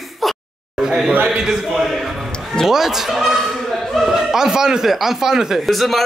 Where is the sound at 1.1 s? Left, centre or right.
Right.